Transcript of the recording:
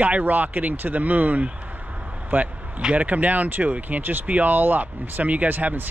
Skyrocketing to the moon, but you got to come down too. It can't just be all up. And some of you guys haven't seen